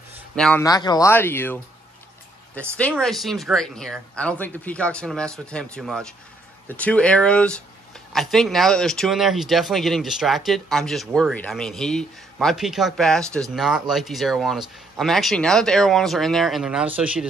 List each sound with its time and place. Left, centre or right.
0.4 s speech: centre
2.8 s speech: centre